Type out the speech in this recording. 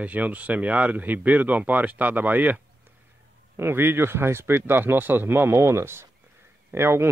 Região do Semiárido, Ribeira do Amparo, estado da Bahia. Um vídeo a respeito das nossas mamonas. Em alguns